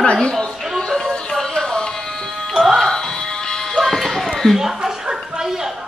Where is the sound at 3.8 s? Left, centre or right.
Centre.